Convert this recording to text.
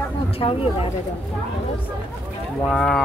That won't tell you that, I don't think. Wow.